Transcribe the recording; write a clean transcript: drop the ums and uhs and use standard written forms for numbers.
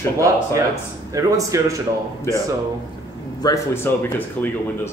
A lot, sides. Yeah. Everyone's scared of Shaddoll. Yeah. So rightfully so, because Caligo Windows.